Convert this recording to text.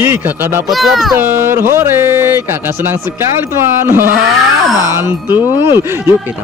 Kakak dapat lobster. Hore, kakak senang sekali teman. Wah, mantul. Yuk kita